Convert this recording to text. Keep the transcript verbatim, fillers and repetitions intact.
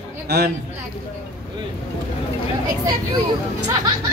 And Except for you.